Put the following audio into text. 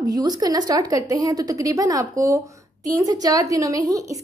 Use करना start करते हैं तो तकरीबन आपको 3 से 4 दिनों में ही इस।